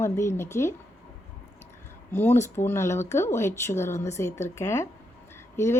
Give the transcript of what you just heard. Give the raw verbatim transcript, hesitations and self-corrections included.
வந்து இன்றைக்கி மூணு ஸ்பூன் அளவுக்கு ஒயிட் சுகர் வந்து சேர்த்துருக்கேன். இதுவே.